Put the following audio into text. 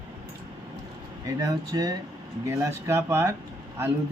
এটা হচ্ছে glass cup আর আলু।